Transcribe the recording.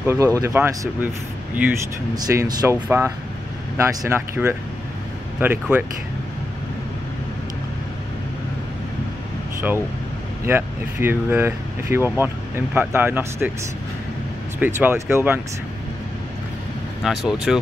Good little device that we've used and seen so far. Nice and accurate, very quick. So yeah, if you want one, Impact Diagnostics, speak to Alex Gilbanks. Nice little tool.